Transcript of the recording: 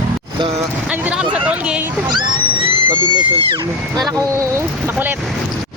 Andito na kami sa toll gate. Tabi mo yung cellphone mo. Anak kong makulit.